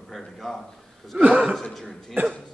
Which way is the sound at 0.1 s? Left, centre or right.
Centre.